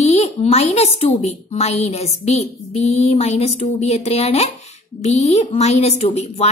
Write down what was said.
Minus 2b minus b, b minus 2b എത്രയാണ്? B minus 2b.